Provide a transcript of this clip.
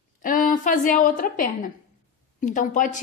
fazer a outra perna. Então, pode